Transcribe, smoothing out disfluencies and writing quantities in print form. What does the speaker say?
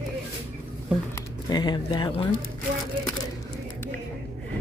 I have that one.